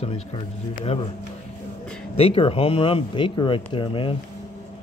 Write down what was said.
Some of these cards, dude, ever. Baker, home run Baker right there, man.